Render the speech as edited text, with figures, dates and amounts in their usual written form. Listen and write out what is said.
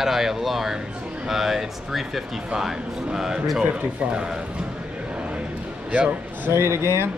Alarm, it's $355 total. $355. Yep. So say it again.